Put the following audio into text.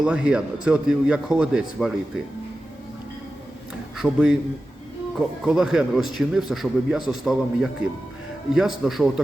Колаген, це от як холодець варити, щоб колаген розчинився, щоб м'ясо стало м'яким. Ясно, що.